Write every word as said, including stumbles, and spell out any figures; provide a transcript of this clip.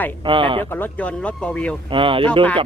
อ่า แบบเดียวกับรถยนต์รถ four wheel อ่ายังเดินกลับ